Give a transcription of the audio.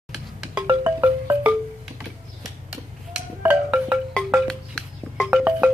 (no speech)